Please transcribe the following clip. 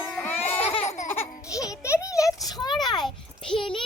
খেতে দিলে ছড়ায়, ফেলে।